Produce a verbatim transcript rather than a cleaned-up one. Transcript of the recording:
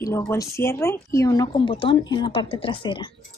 Y luego el cierre y uno con botón en la parte trasera.